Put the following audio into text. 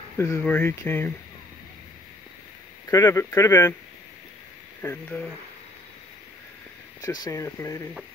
This is where he came. Could have been. And just seeing if maybe.